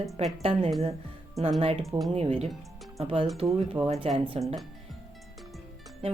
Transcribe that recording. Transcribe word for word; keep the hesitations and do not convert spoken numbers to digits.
പെട്ടെന്ന് ഇത് നന്നായിട്ട് പൊങ്ങി വരും. അപ്പോൾ അത് തൂവിപ്പോകാൻ ചാൻസ് ഉണ്ട്.